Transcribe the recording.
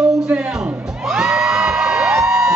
Down.